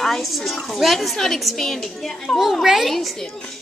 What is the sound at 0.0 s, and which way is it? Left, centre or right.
A woman's voice, centre.